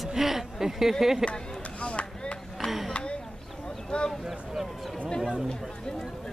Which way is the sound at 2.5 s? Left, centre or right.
Centre.